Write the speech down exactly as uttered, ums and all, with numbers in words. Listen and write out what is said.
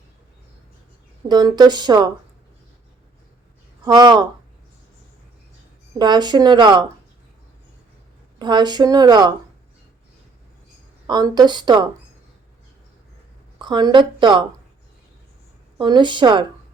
দন্তস্ব, হ, ঢয় শূন্য র, ঢয় শূন্য র, অন্তস্থ, খণ্ডত্ব, অনুস্বর।